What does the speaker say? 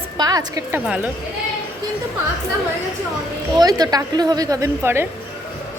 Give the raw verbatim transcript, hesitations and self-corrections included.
পা আজকেরটা ভালো, কিন্তু পাতলা হয়ে গেছে অনেক। ওই তো টাকলু হবে কদিন পরে।